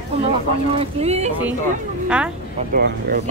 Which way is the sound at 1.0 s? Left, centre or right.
Centre.